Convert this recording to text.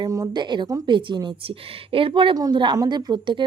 মধ্যে এরকম পেঁচিয়ে নিচ্ছি। এরপরে বন্ধুরা, আমাদের প্রত্যেকের